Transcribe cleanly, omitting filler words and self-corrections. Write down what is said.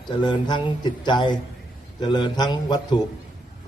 เจริญทั้งจิตใจ เจริญทั้งวัตถุ